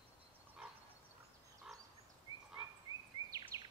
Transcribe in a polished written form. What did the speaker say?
(no speech)